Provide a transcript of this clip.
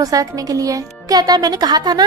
भरोसा रखने के लिए। कहता है मैंने कहा था ना।